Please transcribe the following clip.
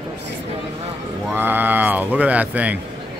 Wow, look at that thing.